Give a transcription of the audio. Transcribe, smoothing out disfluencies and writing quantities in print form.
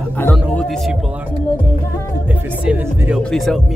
I don't know who these people are. If you're seeing this video, please help me.